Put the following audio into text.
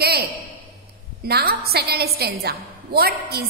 Okay. Now second stanza. What is